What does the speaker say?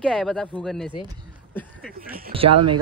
क्या है बता फू करने से? विशाल.